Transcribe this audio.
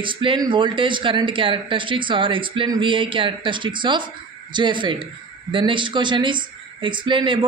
Explain voltage current characteristics or explain VI characteristics of JFET. The next question is explain about